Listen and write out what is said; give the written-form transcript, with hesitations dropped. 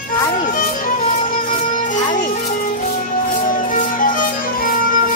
Ari. Ari.